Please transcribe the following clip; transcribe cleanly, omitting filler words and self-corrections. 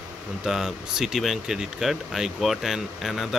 The Citibank credit card. I got an another.